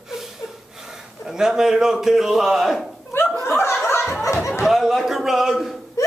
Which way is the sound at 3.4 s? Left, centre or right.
Left.